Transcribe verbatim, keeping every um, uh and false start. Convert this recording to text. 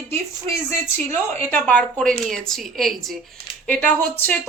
Deep ফ্রিজে ছিল, এটা বার করে নিয়েছি। এই যে এটা হচ্ছে।